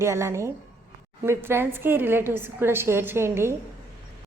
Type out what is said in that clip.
అలానే మీ ఫ్రెండ్స్కి, రిలేటివ్స్కి కూడా షేర్ చేయండి.